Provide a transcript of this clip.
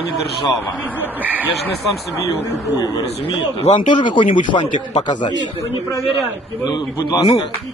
Мені держава. Я ж не сам собі його купую, ви розумієте? Вам тоже какой-нибудь фантик показать? Вы не проверяете. Ну, будь ласка. Ну,